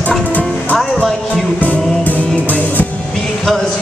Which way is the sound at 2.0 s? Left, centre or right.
Left.